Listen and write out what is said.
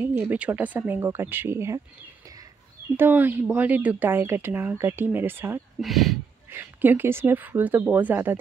ये भी छोटा सा मैंगो का ट्री है। तो बहुत ही दुखदायक घटना घटी मेरे साथ क्योंकि इसमें फूल तो बहुत ज़्यादा।